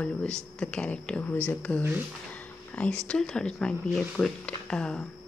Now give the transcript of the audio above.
Was the character who is a girl. I still thought it might be a good